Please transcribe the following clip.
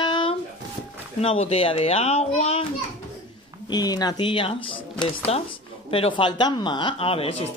Una botella de agua y natillas de estas. Pero faltan más. A ver si.